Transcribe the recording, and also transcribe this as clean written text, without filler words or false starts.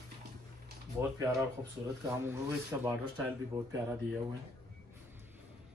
बहुत प्यारा और ख़ूबसूरत काम हुआ है। इसका बॉर्डर स्टाइल भी बहुत प्यारा दिया हुआ है।